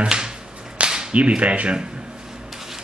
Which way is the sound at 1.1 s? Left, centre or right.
Right.